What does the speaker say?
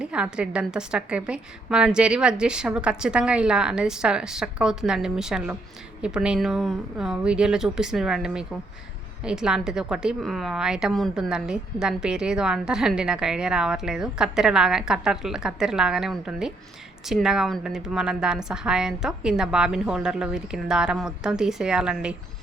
ఆ థ్రెడ్ అంతా స్ట్రక్ అయిపోయి మనం జరీ వర్క్ చేసినప్పుడు ఖచ్చితంగా ఇలా అనేది స్ట్రక్ అవుతుందండి మిషన్లో. ఇప్పుడు నేను వీడియోలో చూపిస్తున్నా చూడండి మీకు, ఇట్లాంటిది ఒకటి ఐటమ్ ఉంటుందండి. దాని పేరు ఏదో అంటారండి, నాకు ఐడియా రావట్లేదు. కత్తెరలాగానే ఉంటుంది, చిన్నగా ఉంటుంది. ఇప్పుడు మనం దాని సహాయంతో కింద బాబిన్ హోల్డర్లో విరికిన దారం మొత్తం తీసేయాలండి.